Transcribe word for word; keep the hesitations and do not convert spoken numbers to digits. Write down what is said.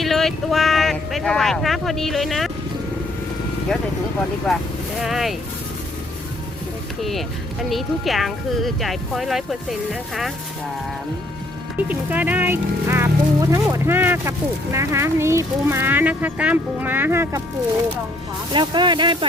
เลยตัวไปถวายพระพอดีเลยนะ เดี๋ยวใส่ถุงก่อนดีกว่า ได้ โอเค อันนี้ทุกอย่างคือจ่ายพอยร้อยเปอร์เซ็นต์นะคะ สาม พี่จิ๋มก็ได้อ่าปูทั้งหมด ห้า กระปุกนะคะ นี่ปูม้านะคะก้ามปูม้า ห้ากระปุก แล้วก็ได้ปลา